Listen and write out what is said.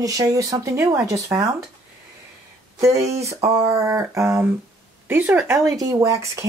To show you something new I just found. These are LED wax